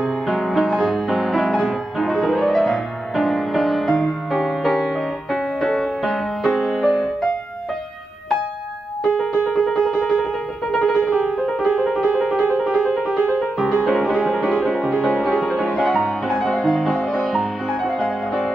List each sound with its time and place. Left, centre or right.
0.0 s music: centre
9.0 s music: centre
11.1 s music: centre
12.6 s music: centre
15.2 s music: centre
16.5 s music: centre